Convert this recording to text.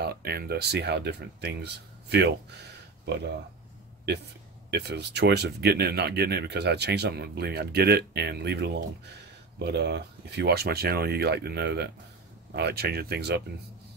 And see how different things feel. But if it was a choice of getting it and not getting it because I changed something, believe me, I'd get it and leave it alone. But if you watch my channel, you like to know that I like changing things up and